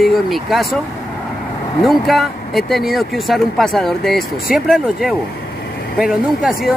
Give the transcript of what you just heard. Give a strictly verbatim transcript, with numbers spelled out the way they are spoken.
Digo, en mi caso, nunca he tenido que usar un pasador de estos. Siempre los llevo, pero nunca ha sido